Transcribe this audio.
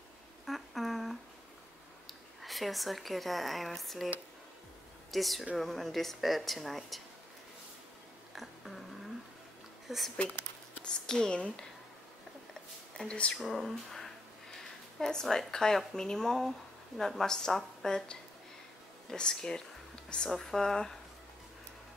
I feel so good that I will sleep this room and this bed tonight. This big skin in this room. It's like kind of minimal, not much stuff, but that's good. Sofa.